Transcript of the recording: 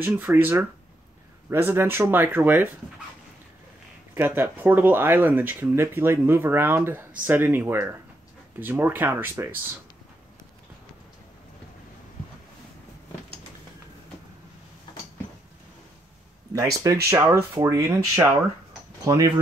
Freezer, residential microwave. Got that portable island that you can manipulate and move around, set anywhere. Gives you more counter space. Nice big shower, 48-inch shower. Plenty of